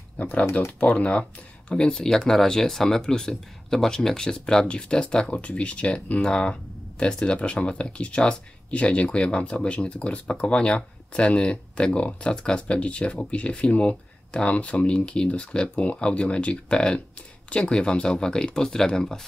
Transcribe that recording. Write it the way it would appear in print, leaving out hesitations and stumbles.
Naprawdę odporna. No więc jak na razie same plusy. Zobaczymy, jak się sprawdzi w testach. Oczywiście na testy zapraszam Was za jakiś czas. Dzisiaj dziękuję Wam za obejrzenie tego rozpakowania. Ceny tego cacka sprawdzicie w opisie filmu. Tam są linki do sklepu audiomagic.pl. Dziękuję Wam za uwagę i pozdrawiam Was.